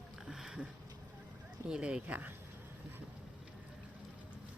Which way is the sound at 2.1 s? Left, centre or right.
Right.